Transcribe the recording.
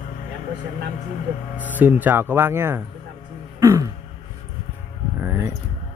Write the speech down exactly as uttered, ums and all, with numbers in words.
Em có xem Nam Chim chưa? Xin chào các bác nhé. Đấy.